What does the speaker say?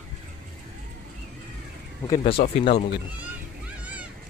Mungkin besok final mungkin.